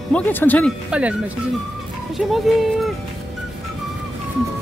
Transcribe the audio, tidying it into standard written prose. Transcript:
먹이 천천히, 빨리 하지 마, 천천히. 천천히 먹이.